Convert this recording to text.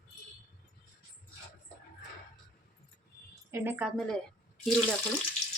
ಎಣ್ಣೆ ಕಾದ್ಮೇಲೆ ಈರುಳ್ಳಿ ಹಾಕೊಳ್ಳಿ.